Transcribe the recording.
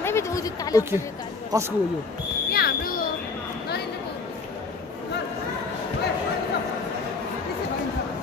Okay, कसको हो यो? यहाँ हाम्रो नरेन्द्रको।